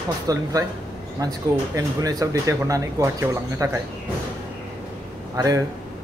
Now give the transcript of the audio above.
हस्पिटालनिफ्राय मानसिखौ एम्बुलेन्सआव दैथायहरनानै गुवाहाटियाव लांनो थाखाय। आरो।